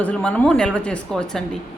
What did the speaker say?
రోజులు మనము నిల్వ చేసుకోవచ్చండి.